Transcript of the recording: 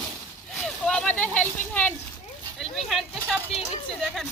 ও আমাদের helping hand, helping হ্যান্ডকে সব দিয়ে দিচ্ছে দেখেন।